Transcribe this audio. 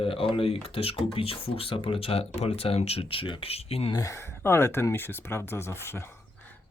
Olej też kupić, Fuchsa polecałem, czy jakiś inny, ale ten mi się sprawdza zawsze.